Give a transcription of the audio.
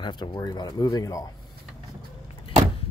Have to worry about it moving at all.